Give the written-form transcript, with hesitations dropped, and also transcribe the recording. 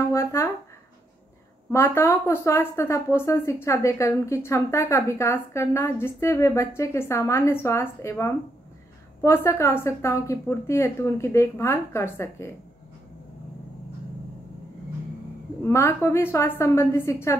हुआ था। माताओं को स्वास्थ्य तथा पोषण शिक्षा देकर उनकी क्षमता का विकास करना, जिससे वे बच्चे के सामान्य स्वास्थ्य एवं पोषक आवश्यकताओं की पूर्ति हेतु उनकी देखभाल कर सके। माँ को भी स्वास्थ्य संबंधी शिक्षा।